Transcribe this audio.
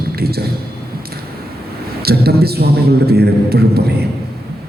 Teacher. ചട്ടമ്പി സ്വാമികളുടെ പേരെപ്പോഴും പറയും.